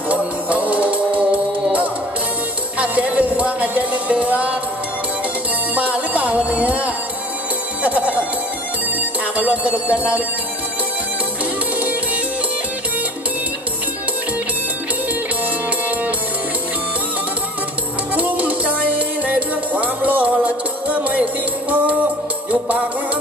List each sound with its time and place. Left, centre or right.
0.1 s music: right
2.8 s music: right
5.8 s music: right
9.4 s music: right
18.1 s music: right